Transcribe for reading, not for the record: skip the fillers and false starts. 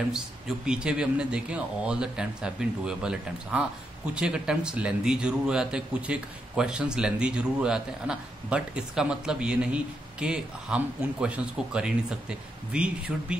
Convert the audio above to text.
जो पीछे भी हमने देखे, all the attempts have been doable attempts. हाँ, कुछ एक अटेम्प्ट्स लेंदी जरूर हो जाते हैं, कुछ एक क्वेश्चंस लेंदी जरूर हो जाते हैं, है ना, बट इसका मतलब ये नहीं कि हम उन क्वेश्चंस को कर ही नहीं सकते। We should be